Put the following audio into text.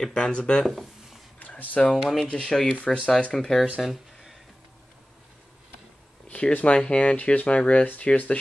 It bends a bit. So let me just show you for a size comparison. Here's my hand, here's my wrist, here's the